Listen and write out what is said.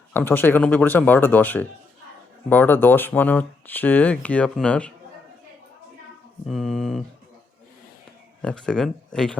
আমি 691 পড়েছিলাম 12টা 10-এ। 12টা 10 মানে হচ্ছে গিয়ে আপনার, এক সেকেন্ড, এইখানে।